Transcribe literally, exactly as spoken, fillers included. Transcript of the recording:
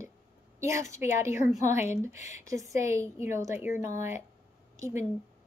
You have to be out of your mind to say, you know, that you're not even